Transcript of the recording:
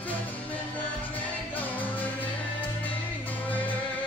Took the midnight train going anywhere.